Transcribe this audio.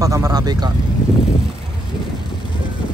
Kamar ABK.